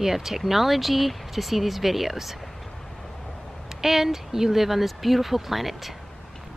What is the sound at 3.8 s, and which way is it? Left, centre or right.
Speech, centre.